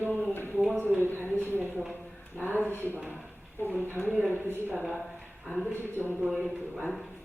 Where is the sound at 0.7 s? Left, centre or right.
Right.